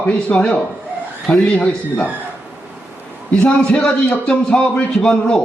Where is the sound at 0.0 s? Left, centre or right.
Left.